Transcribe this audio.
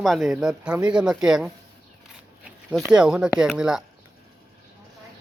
บาดนี้นะ ทางนี้ก็นาแกง นาแจ่วคือนาแกงนี่ละ